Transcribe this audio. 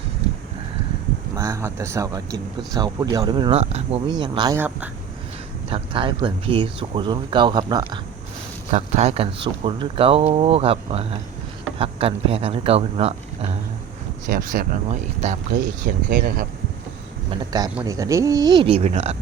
มาฮอดแต่เช้าก็กินผู้เช้าผู้เดียวเด้อพี่น้องเนาะ บ่มีหยังหลายครับ ทักทายเพื่อนพี่สุขุมสุขคือเก่าครับเนาะ ทักทายกันสุขุมคือเก่าครับ ฮักกันแพงกันคือเก่าพี่น้องเนาะ แซ่บๆ นัวๆ อีกตามเคยอีกเช่นเคยนะครับ บรรยากาศมื้อนี้ก็ดีดีพี่น้อง